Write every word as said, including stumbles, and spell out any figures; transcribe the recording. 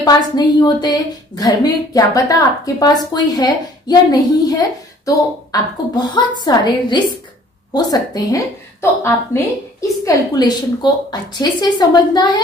पास नहीं होते, घर में क्या पता आपके पास कोई है या नहीं है, तो आपको बहुत सारे रिस्क हो सकते हैं। तो आपने इस कैलकुलेशन को अच्छे से समझना है।